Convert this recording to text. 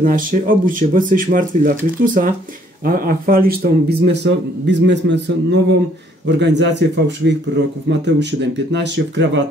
Obudź się, bo jesteś martwy dla Chrystusa, a chwalisz tą biznesmenową organizację fałszywych proroków. Mateusz 7,15 w krawatach.